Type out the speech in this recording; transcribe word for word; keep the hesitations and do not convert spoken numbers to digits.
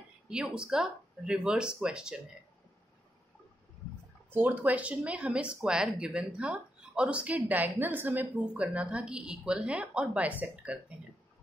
ये उसका reverse question है। फोर्थ क्वेश्चन में हमें स्क्वायर गिवन था और उसके डायगनल्स हमें प्रूव करना था कि इक्वल हैं और बाइसेक्ट करते हैं।